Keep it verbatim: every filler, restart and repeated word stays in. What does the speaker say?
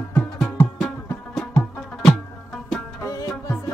(no speech)